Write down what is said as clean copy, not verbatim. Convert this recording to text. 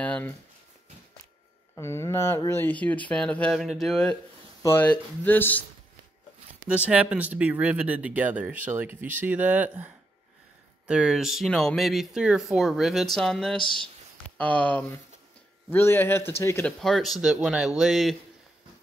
And I'm not really a huge fan of having to do it, but this happens to be riveted together. So like if you see that, there's, you know, maybe 3 or 4 rivets on this. Really, I have to take it apart so that when I lay